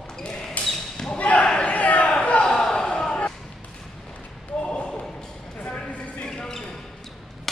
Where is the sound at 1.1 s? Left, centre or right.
Left.